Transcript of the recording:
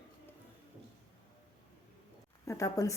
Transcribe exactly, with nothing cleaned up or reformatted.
आता आपण.